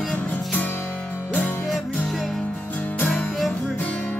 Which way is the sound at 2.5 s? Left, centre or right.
Left.